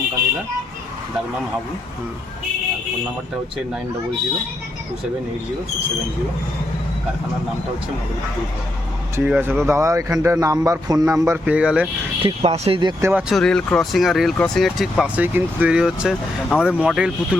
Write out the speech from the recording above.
কামিলা, ডাক নাম হাবু। আর ফোন নাম্বারটা হচ্ছে 9002780670। কারখানার নামটা হচ্ছে মডেল পুতুল। ঠিক আছে, তো দাদার এখানটার number, phone number পেয়ে গেলে। ঠিক পাশেই দেখতে পাচ্ছ রেল ক্রসিং, আর রেল ক্রসিংয়ের ঠিক পাশেই কিন্তু তৈরি হচ্ছে আমাদের মডেল পুতুল।